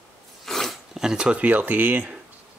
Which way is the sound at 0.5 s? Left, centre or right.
Centre.